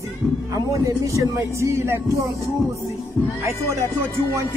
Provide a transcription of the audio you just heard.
I'm on a mission, my G, like Tom Cruise. I thought I told you one.